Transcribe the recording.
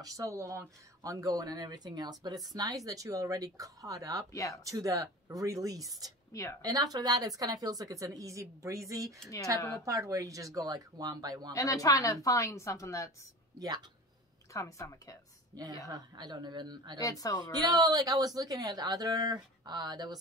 So long ongoing and everything else, but it's nice that you already caught up to the released. Yeah. And after that, it's kind of feels like it's an easy breezy type of a part where you just go like one by one. And then trying to find something that's Kamisama Kiss. Yeah, I don't. It's over. You know, like I was looking at other, there was